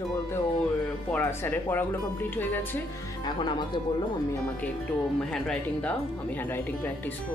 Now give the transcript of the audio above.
বলতে ওর পড়া, স্যারের পড়াগুলো কমপ্লিট হয়ে গেছে। এখন আমাকে বললো, মাম্মি আমাকে একটু হ্যান্ড রাইটিং দাও, আমি hand writing practice.